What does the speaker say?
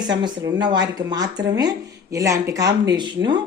సమస్యలు ఉన్న వారికి మాత్రమే ఇలాంటి కాంబినేషను.